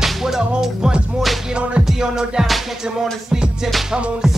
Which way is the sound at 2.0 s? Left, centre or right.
Centre.